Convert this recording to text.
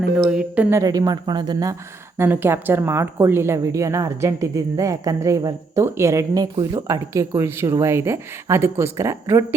ನಾನು ಹಿಟ್ಟನ್ನು ರೆಡಿ ಮಾಡ್ಕೊಳೋದನ್ನು ನಾನು ಕ್ಯಾಪ್ಚರ್ ಮಾಡಿಕೊಳ್ಳಿಲ್ಲ ವಿಡಿಯೋನ, ಅರ್ಜೆಂಟ್ ಇದ್ದಿದ್ದರಿಂದ. ಯಾಕಂದರೆ ಇವತ್ತು ಎರಡನೇ ಕುಯ್ಲು ಅಡಿಕೆ ಕುಯ್ಲು ಶುರುವಾಗಿದೆ, ಅದಕ್ಕೋಸ್ಕರ ರೊಟ್ಟಿ.